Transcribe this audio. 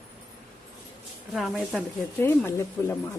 రామయ్య తండ్రికి అయితే మల్లెపూల మాల.